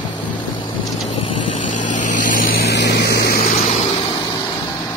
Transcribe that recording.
(no speech)